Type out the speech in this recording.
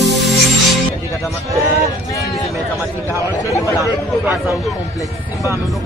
Dakika 90 zimetamatika hapa katika dimba la Azam Complex. Simba ameondoka.